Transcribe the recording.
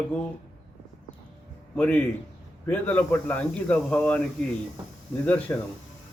మరి పేదల పట్ల అంకిత భావానికి నిదర్శనం.